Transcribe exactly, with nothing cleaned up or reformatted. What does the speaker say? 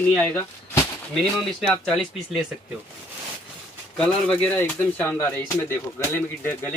नहीं आएगा। मिनिमम इसमें आप चालीस पीस ले सकते हो। कलर वगैरह एकदम शानदार है। इसमें देखो गले में गले।